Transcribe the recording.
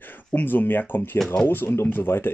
Umso mehr kommt hier raus und umso weiter